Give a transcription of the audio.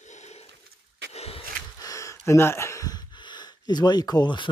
And that is what you call a